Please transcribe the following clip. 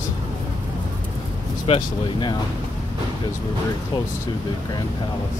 Especially now, because we're very close to the Grand Palace.